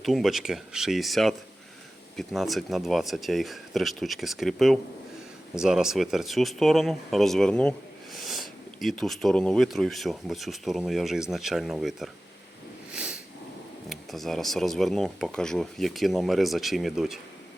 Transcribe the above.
Тумбочки 60, 15 на 20. Я їх три штучки скріпив. Зараз витер цю сторону, розверну і ту сторону витру, і все, бо цю сторону я вже изначально витер. Та зараз розверну, покажу, які номери за чим ідуть.